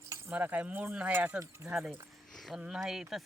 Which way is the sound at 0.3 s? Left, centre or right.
Centre.